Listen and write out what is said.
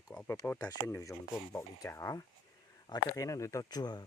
Kom ob plaub plaub tag seb nws zoo nkauj npaum li cas os. Cov qia no nws tau tsuag.